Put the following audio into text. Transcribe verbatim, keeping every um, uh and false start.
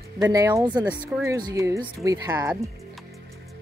The nails and the screws used, we've had.